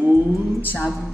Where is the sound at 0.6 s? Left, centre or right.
Left.